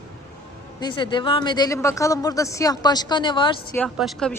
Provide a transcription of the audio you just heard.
Neyse devam edelim bakalım burada siyah başka ne var? Siyah başka bir